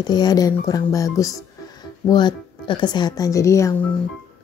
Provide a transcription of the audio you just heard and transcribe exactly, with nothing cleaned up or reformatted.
Gitu ya, dan kurang bagus buat uh, kesehatan. Jadi yang